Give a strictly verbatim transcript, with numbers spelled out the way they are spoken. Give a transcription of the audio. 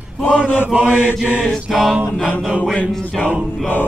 For the voyage is done and the winds don't blow.